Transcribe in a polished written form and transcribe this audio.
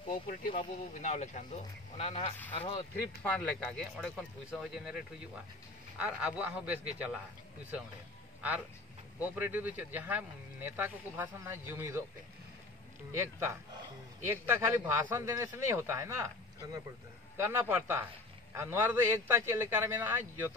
ᱠᱳᱚᱯᱟᱨᱮᱴᱤᱵᱷ ᱟᱵᱚ ᱵᱚ ᱵᱮᱱᱟᱣ ᱞᱮᱠᱷᱟᱱ ᱫᱚ ᱚᱱᱟ ᱱᱟᱦᱟᱜ ᱟᱨᱦᱚᱸ ᱛᱷᱨᱤᱯᱴ ᱯᱷᱟᱱᱰ ᱞᱮᱠᱟᱜᱮ ᱚᱸᱰᱮ ᱠᱷᱚᱱ ᱯᱩᱭᱥᱟᱹ ᱦᱚᱸ ᱡᱮᱱᱟᱨᱮᱴ ᱦᱩᱭᱩᱜᱼᱟ ᱟᱨ ᱟᱵᱚᱣᱟᱜ ᱦᱚᱸ ᱵᱮᱥ ᱜᱮ ᱪᱟᱞᱟᱜᱼᱟ ᱯᱩᱭᱥᱟᱹ ᱚᱸᱰᱮ᱾ ᱟᱨ ᱠᱳᱚᱯᱟᱨᱮᱴᱤᱵᱷ ᱫᱚ ᱪᱮᱫ, ᱡᱟᱦᱟᱸ ᱱᱮᱛᱟ ᱠᱚᱠᱚ ᱵᱷᱟᱥᱚᱱ ᱱᱟᱦᱟᱜ ᱡᱩᱢᱤᱫᱚᱜ ᱯᱮ, एकता, एकता खाली भाषण देने से नहीं होता है ना, करना पड़ता है। करना पड़ता है। ᱟᱨ ᱱᱚᱣᱟ ᱨᱮᱫᱚ ᱮᱠᱛᱟ ᱪᱮᱫ ᱞᱮᱠᱟ ᱨᱮ ᱢᱮᱱᱟᱜᱼᱟ, ᱡᱚᱛᱚ᱾